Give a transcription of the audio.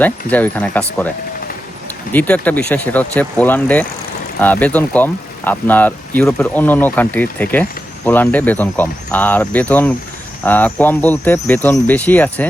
যায়, ওইখানে কাজ করে। দ্বিতীয় একটা বিষয় সেটা হচ্ছে পোল্যান্ডে বেতন কম। আপনার ইউরোপের অন্য অন্য কান্ট্রির থেকে পোল্যান্ডে বেতন কম। আর বেতন কম বলতে বেতন বেশি আছে।